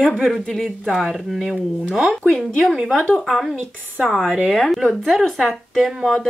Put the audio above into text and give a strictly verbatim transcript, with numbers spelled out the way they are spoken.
Per utilizzarne uno. Quindi io mi vado a mixare lo zero sette Modern.